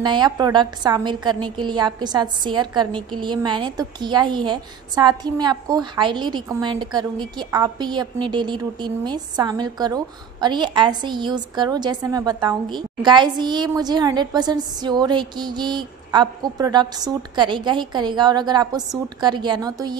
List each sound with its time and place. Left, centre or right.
0.0 s a woman's voice: centre